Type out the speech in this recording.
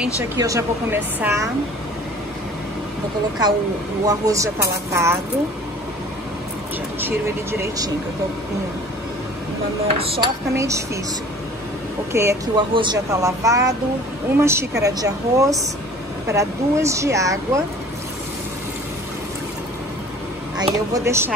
Gente, aqui eu já vou começar. Vou colocar o arroz já tá lavado. Já tiro ele direitinho, que eu tô com uma mão só, fica meio difícil. Ok, aqui o arroz já tá lavado. Uma xícara de arroz para 2 de água. Aí eu vou deixar